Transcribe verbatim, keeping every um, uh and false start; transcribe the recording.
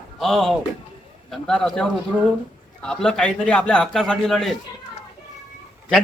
हो हो, जनता रस्त्यावर उतरून आपलं काहीतरी आपल्या हक्कासाठी लढेल.